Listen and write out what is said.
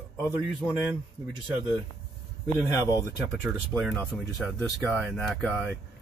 Other used one in, we just had we didn't have all the temperature display or nothing. We just had this guy and that guy.